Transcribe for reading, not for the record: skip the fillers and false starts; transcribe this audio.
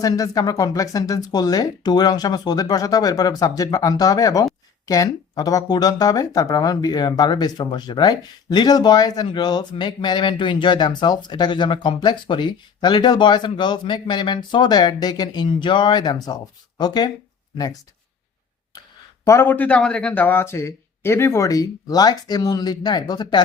সেন্টেন্সকে আমরা complex sentence করলে two এর অংশ আমরা সো that বসাতে হবে, এরপরে সাবজেক্ট আনতে হবে এবং ক্যান অথবা কুড আনতে হবে, তারপর আমার ভার্বের বেস ফর্ম বসে যাবে, right? Little boys and girls make merriment to enjoy themselves. এটাকে যদি আমরা কমপ্লেক্স করি, তাহলে little boys and girls make merriment so that they can enjoy themselves. Okay, next. পরবর্তীতে আমাদের এখানে দেওয়া আছে everybody likes a moonlit night. বলছে।